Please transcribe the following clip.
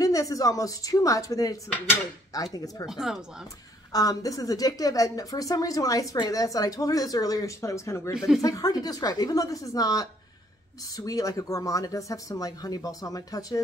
And this is almost too much, but then it's really, I think it's perfect. That was loud. This is addictive, and for some reason when I spray this, and I told her this earlier, she thought it was kind of weird, but it's like hard to describe. Even though this is not sweet like a gourmand, it does have some like honey balsamic touches.